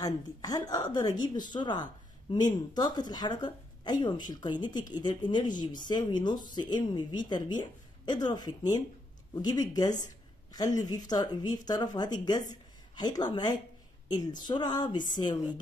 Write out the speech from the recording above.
عندي. هل أقدر أجيب السرعة من طاقة الحركة؟ أيوه، مش ال kinetic energy بيساوي نص m v تربيع؟ اضرب في 2 وجيب الجذر، خلي v في طرف وهات الجذر، هيطلع معاك السرعة بتساوي.